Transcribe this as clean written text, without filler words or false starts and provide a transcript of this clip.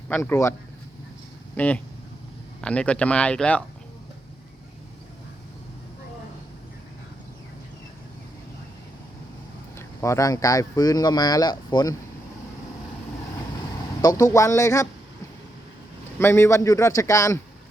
บ้านกรวด นี่ อันนี้ก็จะมาอีกแล้ว พอร่างกายฟื้นก็มาแล้วฝน ตกทุกวันเลยครับ ไม่มีวันหยุดราชการ